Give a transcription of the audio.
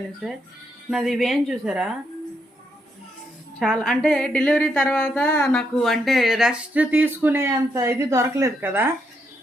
నాది ఇవేం చూసారా, చాలా అంటే డెలివరీ తర్వాత నాకు అంటే రెస్ట్ తీసుకునే అంత ఇది దొరకలేదు కదా.